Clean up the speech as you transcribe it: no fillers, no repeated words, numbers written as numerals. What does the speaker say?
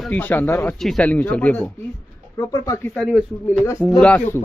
ही शानदार अच्छी सेलिंग में चल रही है वो। प्रॉपर पाकिस्तानी में सूट मिलेगा पूरा सूट।